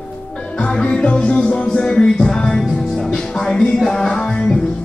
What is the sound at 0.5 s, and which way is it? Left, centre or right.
Music, left.